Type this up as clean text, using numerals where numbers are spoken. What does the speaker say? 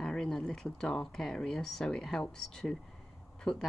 Are in a little dark area, so it helps to put that.